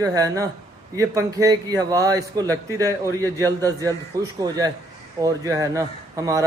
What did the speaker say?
जो है ना ये पंखे की हवा इसको लगती रहे और ये जल्द अज जल्द खुश्क हो जाए और जो है ना हमारा।